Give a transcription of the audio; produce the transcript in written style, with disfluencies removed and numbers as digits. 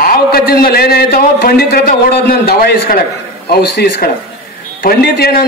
ಹಾವು ಕಚ್ಚಿದ ಮೇಲೆ ಏನಾಯ್ತವ, ಪಂಡಿತರ ಹತ್ರ ಓಡೋದ್ ನನ್ ದವಾ ಇಸ್ಕೊಳಕ್, ಔಷಧಿ ಇಸ್ಕೊಳಕ್. ಪಂಡಿತ್ ಏನಂದ.